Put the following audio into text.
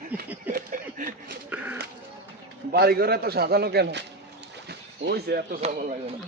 বাড়ি ঘরে এত সাজানো কেন? ওইসে এত সামান লাগে না।